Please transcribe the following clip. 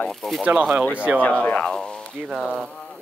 跌咗落去好笑啊！呢個。